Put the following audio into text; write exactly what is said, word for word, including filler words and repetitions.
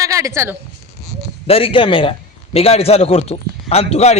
गाडी चालू. दरी कॅमेरा, मी गाडी चालू करतो आणि तू गाडी.